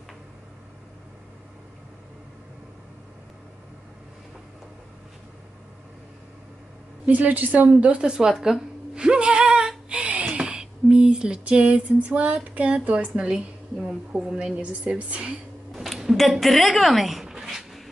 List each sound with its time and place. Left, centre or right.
7.1 s a woman's voice: right; by 9.7 s centre
9.8 s a sound: right
12.4 s a woman's voice: right
13.2 s a woman's voice: centre
15.7 s a sound: centre
16.0 s speech: centre